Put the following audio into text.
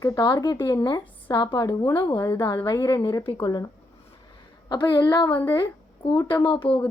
Target என்ன? சாப்பாடு, உணவு. அதுதான், அது வயிறை நிரப்பிக் கொள்ளணும். அப்போ எல்லாம் வந்து கூட்டமாக போகுது.